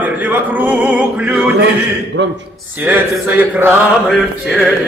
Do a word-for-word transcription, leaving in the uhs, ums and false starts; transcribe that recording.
Замерли вокруг люди. Громче. Светятся экраны в теле.